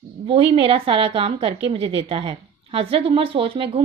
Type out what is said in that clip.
वो ही मेरा सारा काम करके मुझे देता है। हज़रत उमर सोच में गुम।